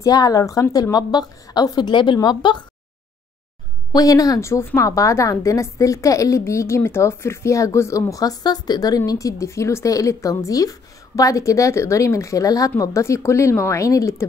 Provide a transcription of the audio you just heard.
على رخامة المطبخ أو في دولاب المطبخ. وهنا هنشوف مع بعض عندنا السلكة اللي بيجي متوفر فيها جزء مخصص تقدري ان انتي تضيفي له سائل التنظيف، وبعد كده تقدري من خلالها تنظفي كل المواعين اللي بتبقى.